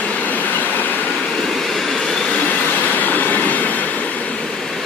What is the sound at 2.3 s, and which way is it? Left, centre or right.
Train, left.